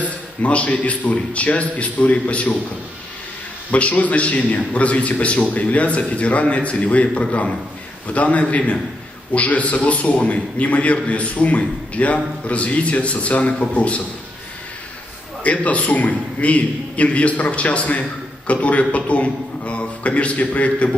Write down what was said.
Нашей истории, часть истории поселка. Большое значение в развитии поселка являются федеральные целевые программы. В данное время уже согласованы неимоверные суммы для развития социальных вопросов. Это суммы не инвесторов частных, которые потом в коммерческие проекты.